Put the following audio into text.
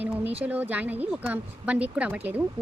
నేను మీషోలో జాయిన్ అయ్యి ఒక 1 వీక్ కూడా అవ్వట్లేదు.